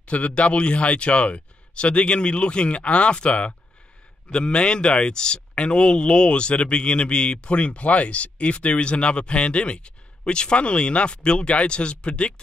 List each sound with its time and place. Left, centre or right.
0.0 s speech: left